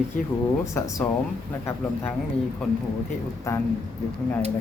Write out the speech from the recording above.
ขี้หูสะสมนะครับรวมทั้งมีขนหูที่อุดตันอยู่ข้างในนะ